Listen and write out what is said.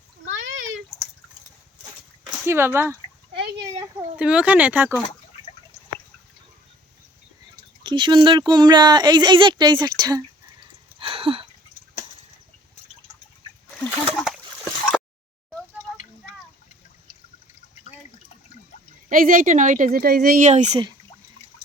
কি বাবা, তুমি ওখানে থাকো। কি সুন্দর কুমড়া, এই যে একটা, এই যে একটা। এই যে এইটা না, ওইটা যেটা এই যে ইয়া হইছে।